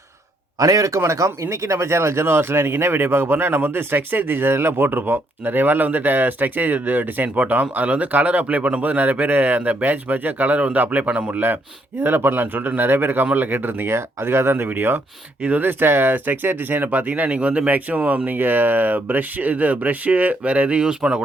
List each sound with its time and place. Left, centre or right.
1.5 s speech: right
12.0 s a man's voice: right
14.7 s a man's voice: right
15.8 s speech: right
18.3 s speech: right